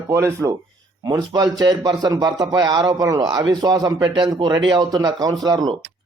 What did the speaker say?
పోలీసులు. Municipal chairperson భర్తపై ఆరోపణలు, అవిశ్వాసం పెట్టేందుకు రెడీ అవుతున్న కౌన్సిలర్లు.